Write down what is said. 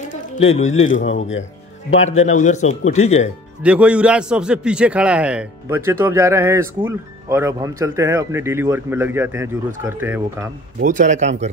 ले लो ले लो, हाँ हो गया, बांट देना उधर सबको, ठीक है। देखो युवराज सबसे पीछे खड़ा है। बच्चे तो अब जा रहे हैं स्कूल और अब हम चलते हैं अपने डेली वर्क में लग जाते हैं, जो रोज करते हैं वो काम, बहुत सारा काम करते।